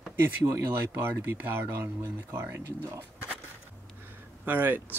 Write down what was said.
If you want your light bar to be powered on when the car engine's off.